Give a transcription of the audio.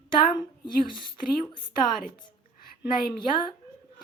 Там їх зустрів старець на ім'я.